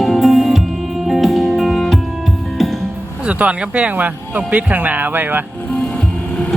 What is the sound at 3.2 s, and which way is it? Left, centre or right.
Speech, right.